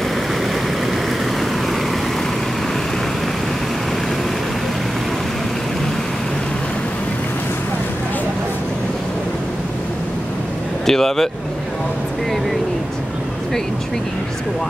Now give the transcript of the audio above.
Do you love it? It's very, very neat. It's very intriguing just to watch.